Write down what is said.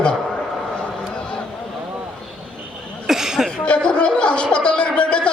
না। এখনো হাসপাতালের বেডে।